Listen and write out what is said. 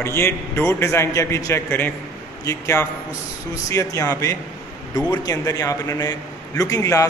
और ये door design की आप ये चेक करें, ये क्या खुसूसियत यहाँ पे डोर के अंदर यहाँ पे इन्होंने लुकिंग ग्लास।